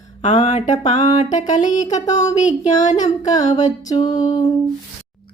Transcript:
ఆటపాట కలయికతో విజ్ఞానం కావచ్చు.